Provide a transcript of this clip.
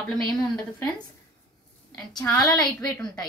Problem ఏమి ఉండదు friends. And చాలా లైట్ వెయిట్ ఉంటాయి.